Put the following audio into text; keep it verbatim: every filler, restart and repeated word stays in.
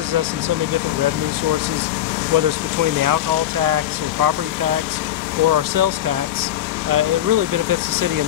Us in so many different revenue sources, whether it's between the alcohol tax or property tax or our sales tax. Uh, it really benefits the city.